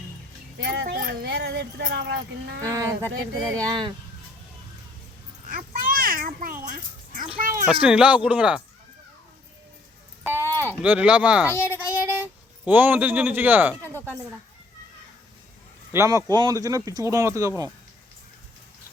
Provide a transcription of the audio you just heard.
வேற வேற எதுவும் எடுத்துட்டு வராங்களா கிண்ணம்? தட்டு எடுத்துட்டு வரியா? ஃபஸ்ட்டு நிலாவை கொடுங்கடா. இங்கே நிலாமா. கையெடு கையெடு. கோவம் வந்துருச்சுன்னு வச்சுக்க. வந்து உட்காந்துக்கடா. இல்லாமா கோவம் வந்துச்சுன்னா பிச்சு போடுவோம் பார்த்துக்க அப்புறம்.